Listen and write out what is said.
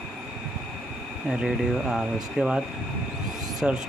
Radio are. उसके बाद search.